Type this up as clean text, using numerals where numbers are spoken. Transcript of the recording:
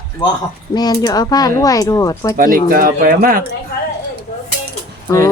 บ่ แม่นอยู่ เอาผ้ารวยโลดพ่อ บัดนี้ก็เอาไปมา โอ้